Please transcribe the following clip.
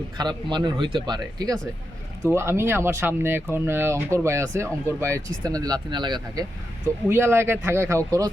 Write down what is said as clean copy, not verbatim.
খারাপ মানের হইতে পারে, ঠিক আছে। তো আমি আমার সামনে এখন অঙ্কর ভাই আছে, অঙ্কর ভাইয়ের চিস্তানাদি লাতিন এলাকা থাকে। তো ওই এলাকায় থাকা খাওয়া খরচ।